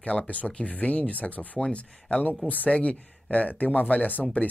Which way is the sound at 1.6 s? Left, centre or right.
Left.